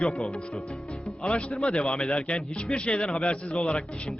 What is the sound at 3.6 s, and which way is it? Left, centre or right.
Speech, centre.